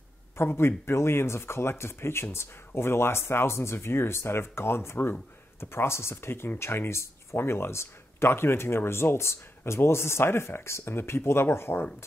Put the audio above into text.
Probably billions of collective patients over the last thousands of years that have gone through the process of taking Chinese formulas, documenting their results, as well as the side effects and the people that were harmed.